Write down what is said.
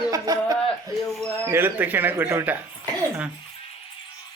ಹೇಳಿದ ತಕ್ಷಣ ಕೊಟ್ಬಿಟ್ಟ. ಹಾಂ.